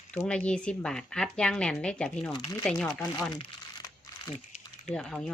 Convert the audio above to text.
ถุงละ20 บาท อัดอย่างแน่นเลยจ้ะพี่น้องมีแต่ยอดอ่อนๆนี่เลือกเอายอด